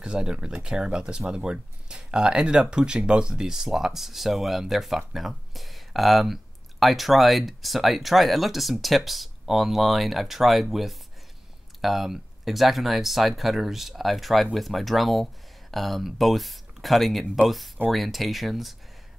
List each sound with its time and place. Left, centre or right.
0.0 s speech: centre